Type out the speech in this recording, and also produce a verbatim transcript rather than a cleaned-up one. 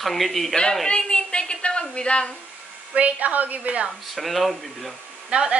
Kangiti ka lang eh. Siyempre, hinihintay kita magbilang. Wait, ako gibilang. Saan na lang magbibilang? Dapat.